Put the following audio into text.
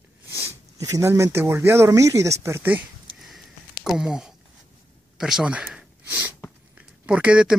Y finalmente volví a dormir y desperté como persona. ¿Por qué de